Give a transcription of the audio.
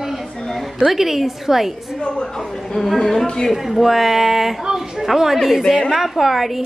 Look at these plates. Mm-hmm, cute. Boy, I want these at my party.